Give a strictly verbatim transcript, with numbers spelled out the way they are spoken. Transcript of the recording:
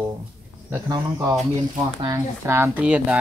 នៅក្នុងនោះក៏មានភស្តុតាងជាច្រើនទៀតដែល។